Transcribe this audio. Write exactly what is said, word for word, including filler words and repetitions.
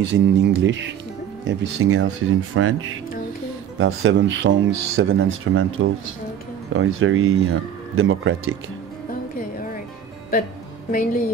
Is in English. Everything else is in French. Okay. There are seven songs, seven instrumentals. Okay. So it's very uh, democratic. Okay, all right. But mainly.